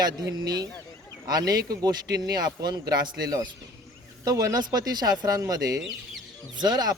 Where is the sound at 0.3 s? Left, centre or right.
Right.